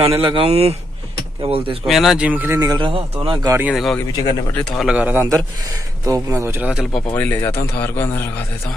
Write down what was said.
आने लगा हूँ, क्या बोलते हैं इसको, मैं ना जिम के लिए निकल रहा था तो ना गाड़ियाँ देखो आगे पीछे करने पड़ रही, थार लगा रहा था अंदर, तो मैं सोच रहा था चल पापा वाली ले जाता हूँ, थार को अंदर लगा देता हूँ।